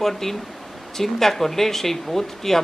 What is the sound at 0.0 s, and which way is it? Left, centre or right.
Speech, centre.